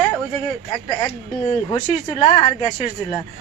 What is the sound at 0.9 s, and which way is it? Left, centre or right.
Speech, left.